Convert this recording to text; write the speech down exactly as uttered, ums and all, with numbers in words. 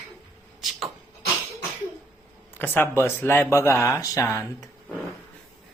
कसा बसलाय बघा शांत.